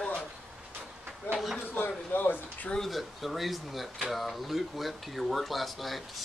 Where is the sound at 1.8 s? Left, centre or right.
Left.